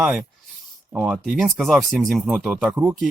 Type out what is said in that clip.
От, і він сказав всім зімкнути отак руки.